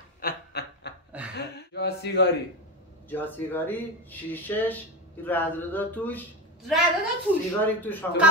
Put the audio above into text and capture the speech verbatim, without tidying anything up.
جا سیگاری. جا سیگاری شیشش ردردا توش. ردادا توش. سیگاری توش.